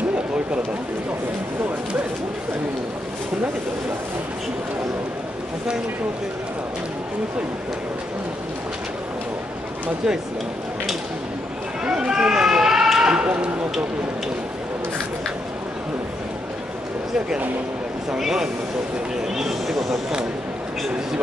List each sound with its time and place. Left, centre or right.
11.8 s run: centre
13.0 s a sound: right
13.3 s speech: right
18.1 s speech: centre